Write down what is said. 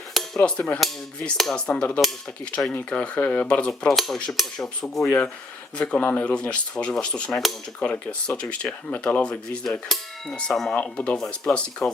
Prosty mechanizm gwizdka, standardowy w takich czajnikach, bardzo prosto i szybko się obsługuje. Wykonany również z tworzywa sztucznego, znaczy korek jest oczywiście metalowy, gwizdek, sama obudowa jest plastikowa.